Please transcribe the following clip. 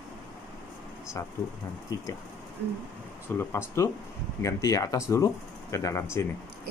Satu dan tiga. So, lepas tu ganti yang atas dulu ke dalam sini.